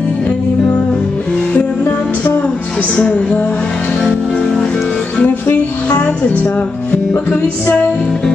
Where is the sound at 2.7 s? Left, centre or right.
Left.